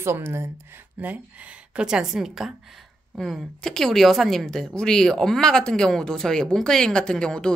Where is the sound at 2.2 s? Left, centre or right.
Centre.